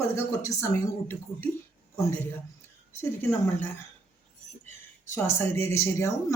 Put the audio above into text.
പതുക്കെ കുറച്ച് സമയം കൂട്ടി കൂട്ടി കൊണ്ടുവരിക. ശരിക്കും നമ്മളുടെ ശ്വാസഗതിയൊക്കെ ശരിയാവും.